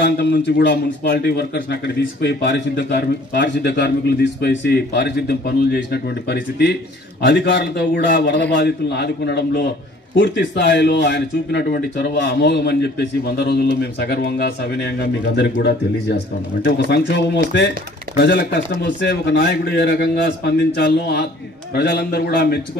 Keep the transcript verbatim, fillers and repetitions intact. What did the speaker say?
ప్రాంతం నుంచి కూడా మున్సిపాలిటీ వర్కర్స్ అక్కడ తీసుకుపోయి పారిశుద్ధ కార్మిక పారిశుద్ధ కార్మికులు తీసుకుపోయి పారిశుద్ధ్యం పనులు చేసినటువంటి పరిస్థితి. అధికారులతో కూడా వరద బాధితులను ఆదుకునడంలో పూర్తి స్థాయిలో ఆయన చూపినటువంటి చొరవ అమోఘమని చెప్పేసి వంద రోజుల్లో మేము సగర్వంగా సవినయంగా మీకు అందరికి కూడా తెలియజేస్తున్నాం. అంటే ఒక సంక్షోభం వస్తే, ప్రజలకు కష్టం వస్తే ఒక నాయకుడు ఏ రకంగా స్పందించాలో ప్రజలందరూ కూడా మెచ్చుకు.